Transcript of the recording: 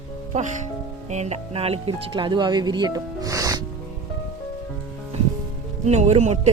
வேண்டாம், நாளைக்கு பிரிச்சுக்கலாம், அதுவாகவே விரியட்டும். இன்னும் ஒரு மொட்டு.